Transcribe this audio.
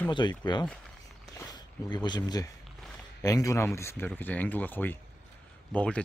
심어져 있고요. 여기 보시면 이제 앵두나무도 있습니다. 이렇게 이제 앵두가 거의 먹을 때.